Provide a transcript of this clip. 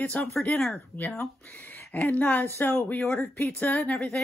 Get something for dinner, you know? And so we ordered pizza and everything.